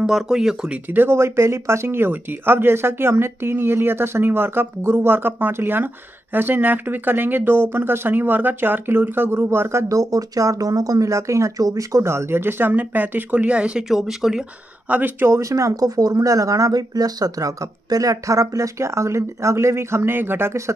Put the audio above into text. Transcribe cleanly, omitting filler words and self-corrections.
सोमवार को ये खुली थी। देखो भाई पहली पासिंग ये हुई थी। अब जैसा कि हमने 3 ये लिया था शनिवार का, गुरुवार का 5 लिया ना, ऐसे नेक्स्ट वीक का लेंगे 2 ओपन का शनिवार का, 4 क्लोज का गुरुवार का, 2 और 4 दोनों को मिला के यहाँ 24 को डाल दिया। जैसे हमने 35 को लिया ऐसे 24 को लिया। अब इस 24 में हमको फॉर्मूला लगाना भाई प्लस 17 का, पहले 18 प्लस किया, अगले वीक हमने एक घटा के।